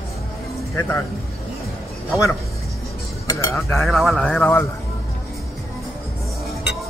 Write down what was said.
¿Qué tal? Está bueno. Déjame grabarla, déjame grabarla.